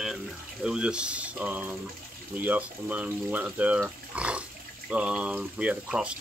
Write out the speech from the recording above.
it was just when we went out there, we had to cross.